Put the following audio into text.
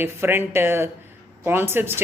Different concepts.